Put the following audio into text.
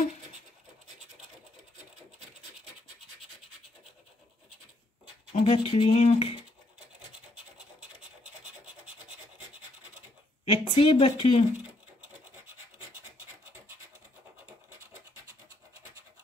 A betűink. Egy C betű.